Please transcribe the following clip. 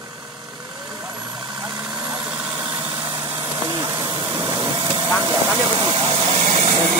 Cambia, cambia così.